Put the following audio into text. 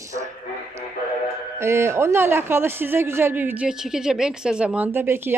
Onunla alakalı size güzel bir video çekeceğim en kısa zamanda. Belki.